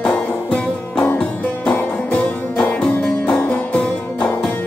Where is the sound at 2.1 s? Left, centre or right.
Left.